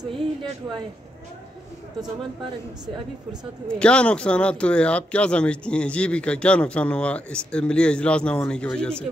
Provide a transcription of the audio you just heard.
तो यही लेट हुआ है, तो ज़मान पार्क से अभी फुर्सत हुई है। क्या नुकसानात हुए, आप क्या समझती हैं जीबी का क्या नुकसान हुआ इस असम्बली इजलास न होने की वजह से?